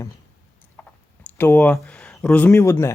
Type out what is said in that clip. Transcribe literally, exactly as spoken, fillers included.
То розумів одне.